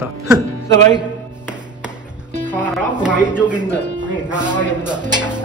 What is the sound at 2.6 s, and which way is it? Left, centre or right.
Music, centre.